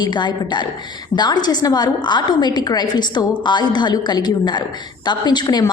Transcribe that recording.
గాయపడ్డారు. దాడి చేసిన వారు ఆటోమేటిక్ రైఫిల్స్తో ఆయుధాలు కలిగి ఉన్నారు. తప్పించుకునే